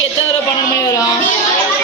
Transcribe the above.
எத்தனை தடவை 12 மணி வரும்?